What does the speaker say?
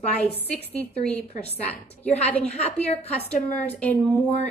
by 63%. You're having happier customers and more